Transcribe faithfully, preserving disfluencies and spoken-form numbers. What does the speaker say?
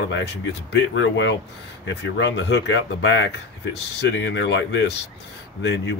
Of action, gets bit real well. If you run the hook out the back, if it's sitting in there like this, then you